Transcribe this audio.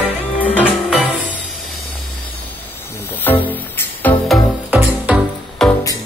Yan po.